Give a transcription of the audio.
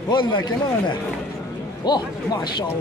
Bo'ldi, akalar, mana. Oh, mashalloh.